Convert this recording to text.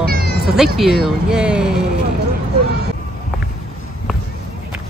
It's a lake view, yay!